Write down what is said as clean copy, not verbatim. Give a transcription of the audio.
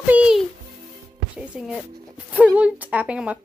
Chasing it. Tapping on my.